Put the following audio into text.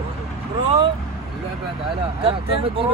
Pro. اللعبة عند علاء. كابتن.